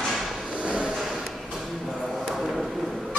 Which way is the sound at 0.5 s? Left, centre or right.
Right.